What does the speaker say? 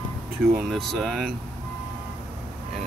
Two on this side and